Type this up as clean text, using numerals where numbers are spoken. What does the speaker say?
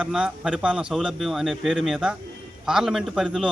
పరిపాలన సౌలభ్యం అనే పేరు మీద పార్లమెంటు పరిధిలో.